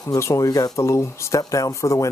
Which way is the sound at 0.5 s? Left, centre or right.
Left.